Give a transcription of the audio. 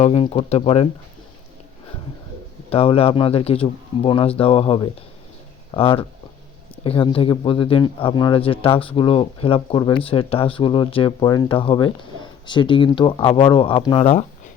Log in করতে পারেন, তাহলে আপনাদের কিছু বোনাস দেওয়া হবে। আর এখান থেকে প্রতিদিন আপনারা যে টাস্কগুলো ফিল আপ করবেন, সেই টাস্কগুলোর যে পয়েন্টটা হবে সেটি কিন্তু আবারও আপনারা।